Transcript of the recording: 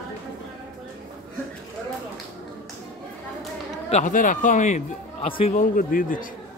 হাতে রাখো, আমি আশিসবাবুকে দিয়ে দিচ্ছি।